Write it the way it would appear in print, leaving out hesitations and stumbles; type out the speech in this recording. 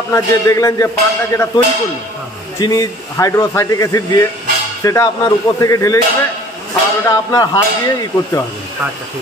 আপনার যে দেখলেন যে পানটা যেটা তৈরি করলো চিনি হাইড্রোসাইট্রিক অ্যাসিড দিয়ে, সেটা আপনার উপর থেকে ঢেলে যাবে, আর ওটা আপনার হাত দিয়ে ই করতে হবে। আচ্ছা।